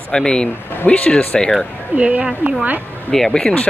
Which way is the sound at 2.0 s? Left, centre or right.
Right.